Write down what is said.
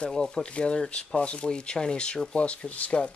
That well put together. It's possibly Chinese surplus because it's got